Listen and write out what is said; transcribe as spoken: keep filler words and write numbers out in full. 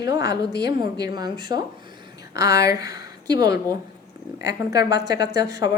আলু দিয়ে মুরগির মাংস। আর কি বলবো, এখনকার বাচ্চা কাচ্চা সবার।